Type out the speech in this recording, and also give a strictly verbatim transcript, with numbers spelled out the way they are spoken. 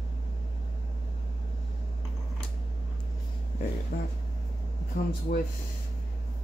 There you go. That comes with.